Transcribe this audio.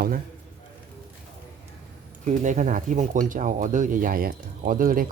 นะ คือในขณะที่บางคนจะเอาออเดอร์ใหญ่ๆอะออเดอร์เล็ก